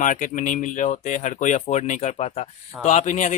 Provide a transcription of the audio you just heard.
Market में नहीं मिल रहे होते, हर कोई अफोर्ड नहीं कर पाता। तो आप इन्हें अगर